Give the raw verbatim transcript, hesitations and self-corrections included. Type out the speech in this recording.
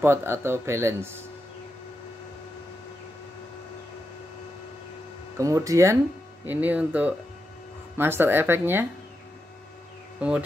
Pot atau balance. Kemudian ini untuk master efeknya. Kemudian.